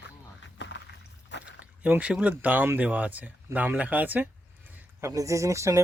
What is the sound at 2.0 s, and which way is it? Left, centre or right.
Speech, centre.